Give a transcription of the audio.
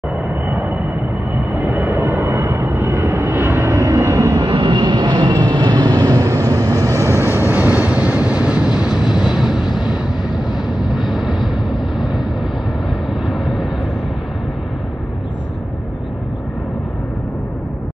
(no speech)